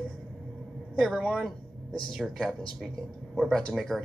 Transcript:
Hey everyone, this is your captain speaking. We're about to make our